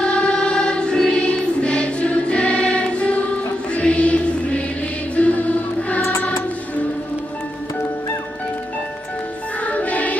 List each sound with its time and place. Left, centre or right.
0.0 s choir: left
5.1 s music: left
9.7 s music: left